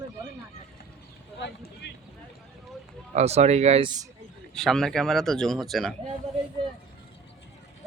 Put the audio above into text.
Sorry guys, সামনের camera তো zoom হচ্ছে না।